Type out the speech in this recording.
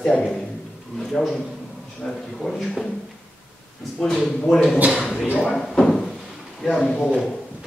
Растягивает. И я уже начинаю потихонечку использовать более мощные приемы. Я голову.